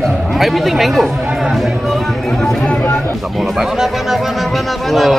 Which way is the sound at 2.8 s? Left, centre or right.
Left.